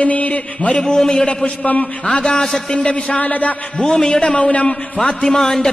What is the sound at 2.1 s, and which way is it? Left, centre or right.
A man's voice, left.